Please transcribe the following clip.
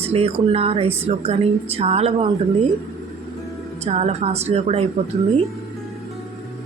లేకుండా రైస్లో కానీ చాలా బాగుంటుంది. చాలా ఫాస్ట్గా కూడా అయిపోతుంది.